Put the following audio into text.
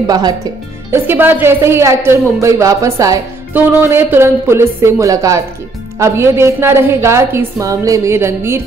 बाहर थे। इसके बाद जैसे ही एक्टर मुंबई वापस आए तो उन्होंने तुरंत पुलिस से मुलाकात की। अब ये देखना रहेगा कि इस मामले में रणवीर।